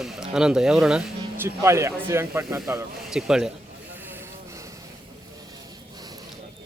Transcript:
Ananda. ಯಾವೂರಣ್ಣ? ಚಿಕ್ಕಪಾಳ್ಯ, Srirangapatna taluk. ಚಿಕ್ಕಪಾಳ್ಯ.